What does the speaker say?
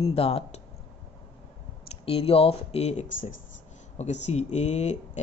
That area of AXS, okay, see.